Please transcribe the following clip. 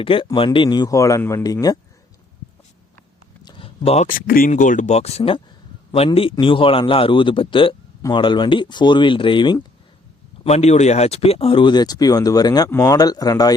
இருக்குது. வண்டி new Haaland வண்டிங்க. Box green gold பாக்ஸுங்க. வண்டி நியூ ஹாலாண்டில் 6010 மாடல் வண்டி. 4 wheel driving. வண்டியுடைய HP 60 HP வந்து வருங்க. மாடல்.